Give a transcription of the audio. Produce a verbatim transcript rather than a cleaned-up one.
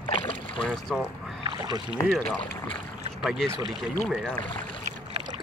Pour l'instant, je continue. Alors, je pagaie sur des cailloux, mais là,